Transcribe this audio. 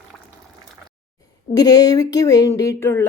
ഗ്രേവിക്ക് വേണ്ടിയിട്ടുള്ള